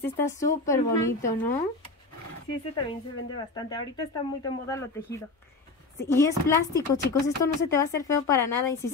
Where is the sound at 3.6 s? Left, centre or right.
Centre.